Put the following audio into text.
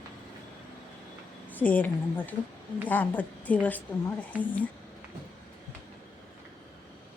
Cell ને બધું. આ બધી વસ્તુ મળે અહીંયા.